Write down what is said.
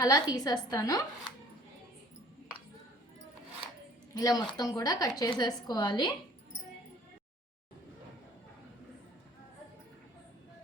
అలా తీసేస్తాను. ఇలా మొత్తం కూడా కట్ చేసేసుకోవాలి.